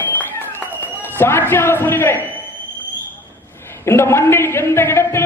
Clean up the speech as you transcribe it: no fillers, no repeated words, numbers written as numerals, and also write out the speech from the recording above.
சாட்சியாக சொல்லுகிறேன், இந்த மண்ணில் எந்த இடத்திலும்.